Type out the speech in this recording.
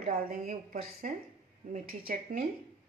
डाल देंगे ऊपर से मीठी चटनी।